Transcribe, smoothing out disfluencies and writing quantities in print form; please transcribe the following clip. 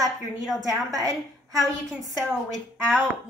Up, your needle down button, how you can sew without